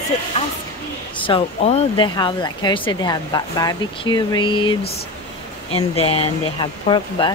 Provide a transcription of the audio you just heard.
So all they have, like I said, they have barbecue ribs, and then they have pork.